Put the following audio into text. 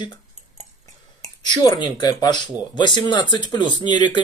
Черненькое пошло. 18+ не рекомендую.